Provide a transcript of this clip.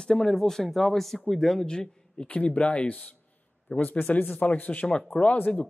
Sistema nervoso central vai se cuidando de equilibrar isso. Alguns especialistas falam que isso chama cross education.